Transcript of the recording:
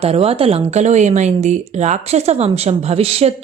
తరువాత లంకలో ఏమైంది? రాక్షస వంశం భవిష్యత్తు.